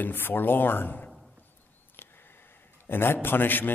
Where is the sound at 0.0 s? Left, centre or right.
Left.